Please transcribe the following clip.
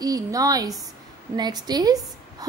Noise. Next is.